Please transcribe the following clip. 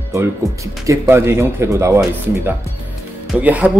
넓고 깊게 빠진 형태로 나와 있습니다. 여기 하부